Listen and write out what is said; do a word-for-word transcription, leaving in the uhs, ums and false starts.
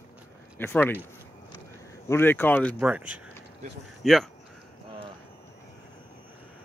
In front of you. What do they call this branch? This one? Yeah. Uh,